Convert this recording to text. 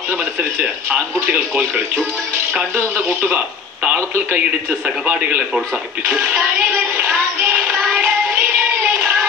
അനുസരിച്ച് ആൺകുട്ടികൾ കോൽ കളിച്ചു. കണ്ടുനിന്ന കൂട്ടുകാർ താളത്തിൽ കൈയിടിച്ച് സഹപാഠികളെ പ്രോത്സാഹിപ്പിച്ചു.